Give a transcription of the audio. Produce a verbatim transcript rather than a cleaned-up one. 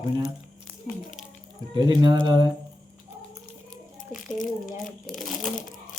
പിന്നെ കിട്ടിയത് തിന്നാന്നല്ലാതെ. കിട്ടിയത് തിന്നാ, കിട്ടിയത്.